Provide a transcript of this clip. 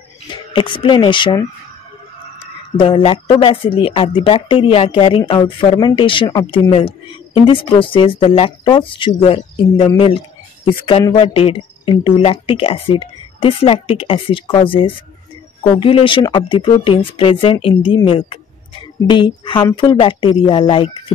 Explanation. The lactobacilli are the bacteria carrying out fermentation of the milk. In this process, the lactose sugar in the milk is converted into lactic acid. This lactic acid causes coagulation of the proteins present in the milk. B. Harmful bacteria like